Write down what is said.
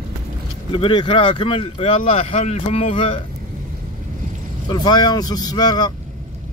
ال brique راه كمل، ويلا حل فمو في ال faïence والصباغه.